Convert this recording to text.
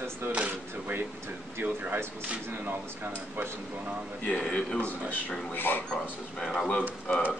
Though to wait to deal with your high school season and all this kind of questions going on with Yeah, it was an extremely hard process, man. I love